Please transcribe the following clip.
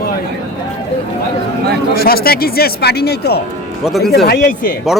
সস্তা কি যে পার্টি নেই তো। কত কিনছে? ভাই আইছে। বড়।